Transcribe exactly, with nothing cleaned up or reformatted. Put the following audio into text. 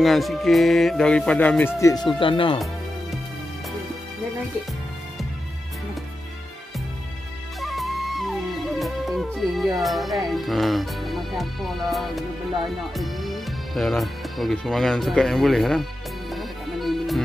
Sikit daripada Masjid Sultanah. Kencing je kan. Ha. Nak makan apa lah, dia belah anak lagi. Yalah, bagi sumbangan sekat yang boleh lah. Kat mana.